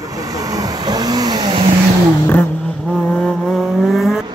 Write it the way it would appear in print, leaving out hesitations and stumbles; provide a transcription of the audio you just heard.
(no speech)